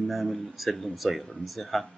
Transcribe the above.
نعمل سلم قصير. المساحة.